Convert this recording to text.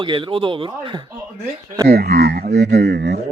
Gelir, o da olur. Ne? O gelir, o da olur.